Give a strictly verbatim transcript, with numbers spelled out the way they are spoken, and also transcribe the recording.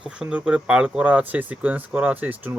খুব সুন্দর করে পার্ল করা আছে, সিকোয়েন্স করা আছে, স্টোন।